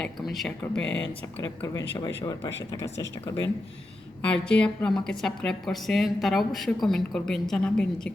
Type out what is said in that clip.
Like, comment, share করবেন, subscribe করবেন, সবাই সবার পাশে থাকার চেষ্টা করবেন। আর যে আপনারা আমাকে সাবস্ক্রাইব করছেন তারা অবশ্যই কমেন্ট করবেন, জানাবেন যে।